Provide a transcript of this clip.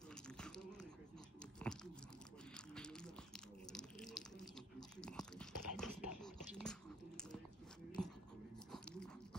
Давай быстро.